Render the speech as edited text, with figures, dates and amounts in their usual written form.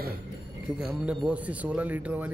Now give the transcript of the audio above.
क्योंकि हमने बहुत सी 16 लीटर वाली।